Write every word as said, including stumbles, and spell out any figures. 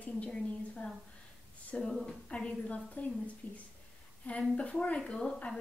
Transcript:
Journey as well. So I really love playing this piece. Um, before I go, I would